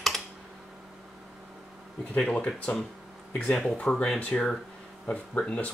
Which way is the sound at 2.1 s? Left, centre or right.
Centre.